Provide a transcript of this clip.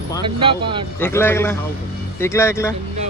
ઠંડા પાન. એકલા એકલા, એકલા એકલા. ઠંડા.